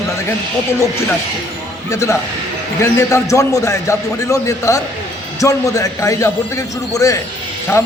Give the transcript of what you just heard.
দেখেন কত লোক চলে আসছে, ঠিক আছে না? এখানে নেতার জন্ম দেয়, জাতীয় পার্টি হলো নেতার জন্ম দেয়। কাইজাপুর থেকে শুরু করে।